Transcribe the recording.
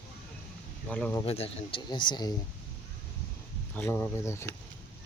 ভালোভাবে দেখেন, ঠিক আছে? এই ভালোভাবে দেখেন।